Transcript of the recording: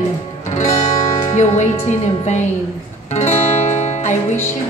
You're waiting in vain. I wish you.